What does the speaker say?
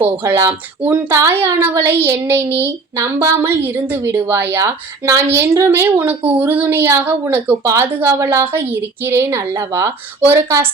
போகலாம். உன் தாயானவளை என்னை நீ நம்பாமல் இருந்து விடுவாயா? நான் என்றுமே உனக்கு உறுதுணையாக, உனக்கு பாதுகாவலாக இருக்கிறேன் அல்லவா? ஒரு